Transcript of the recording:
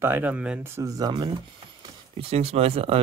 Spider-Man zusammen, beziehungsweise